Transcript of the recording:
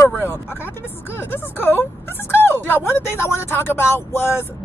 For real. Okay, I think this is good. This is cool. This is cool. Y'all, one of the things I want to talk about was